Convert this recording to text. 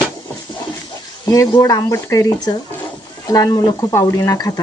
हे गोड आंबट कैरीचं लहान मुलं खूप आवडीनं खातात.